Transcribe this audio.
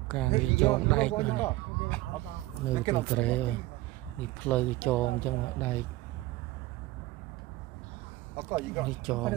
ការងារចងដែកបាទនៅទីកូរ៉េបាទនេះផ្លូវចងអញ្ចឹងដែកនេះចង។